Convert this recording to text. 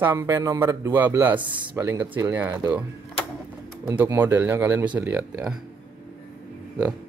Sampai nomor 12 paling kecilnya tuh. Untuk modelnya kalian bisa lihat ya. Tuh.